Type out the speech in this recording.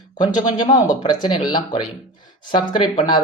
கொஞ்சம் கொஞ்சமாக உங்கள் பிரச்சனைகள்லாம் குறையும். சப்ஸ்கிரைப் பண்ணாத.